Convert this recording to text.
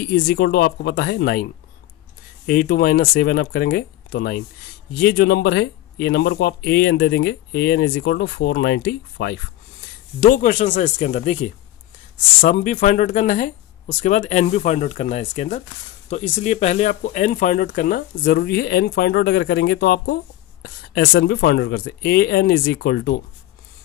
Is equal to आपको पता है 9, a2 minus a1 आप करेंगे तो 9। ये जो नंबर है ये नंबर को आप a n दे देंगे, a n is equal to 495। दो क्वेश्चन है इसके अंदर, देखिए सम भी फाइंड आउट करना है, उसके बाद एन भी फाइंड आउट करना है इसके अंदर। तो इसलिए पहले आपको N find out करना ज़रूरी है। N find out अगर करेंगे तो आपको एस एन भी फाइंड आउट करते हैं। A n is equal to